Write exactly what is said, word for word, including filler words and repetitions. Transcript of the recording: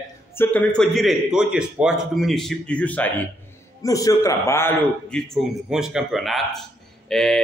O senhor também foi diretor de esporte do município de Jussari. No seu trabalho, foi um dos bons campeonatos, é,